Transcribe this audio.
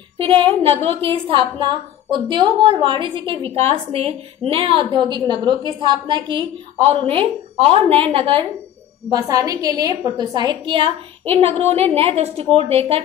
फिर है नगरों की स्थापना। उद्योग और वाणिज्य के विकास ने नए औद्योगिक नगरों की स्थापना की और उन्हें और नए नगर बसाने के लिए प्रोत्साहित किया। इन नगरों ने नए दृष्टिकोण देकर।